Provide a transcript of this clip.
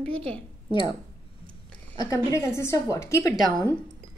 Computer. Yeah. A computer consists of what? Keep it down.